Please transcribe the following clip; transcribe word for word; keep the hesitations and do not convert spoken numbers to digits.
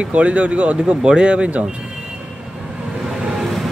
କଳିଟାକୁ ଟିକେ ଅଧିକ ବଢ଼େଇବା ପାଇଁ ଚାହୁଁଛନ୍ତି।